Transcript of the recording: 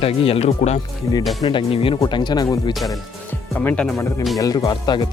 ಆಗಿ ಎಲ್ಲರೂ ಕೂಡ ಇಲ್ಲಿ ಡೆಫಿನೆಟಾಗಿ ನೀವೇನು ಕೂಡ ಟೆನ್ಷನ್ ಆಗುವಂಥ ವಿಚಾರ ಇಲ್ಲ. ಕಮೆಂಟನ್ನು ಮಾಡಿದ್ರೆ ನಿಮ್ಗೆ ಎಲ್ರಿಗೂ ಅರ್ಥ ಆಗುತ್ತೆ.